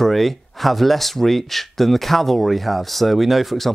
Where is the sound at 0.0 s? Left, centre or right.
Centre.